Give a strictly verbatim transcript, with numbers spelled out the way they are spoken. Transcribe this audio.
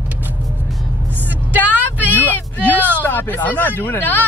Stop it, You, Bill. You stop it. I'm not doing anything.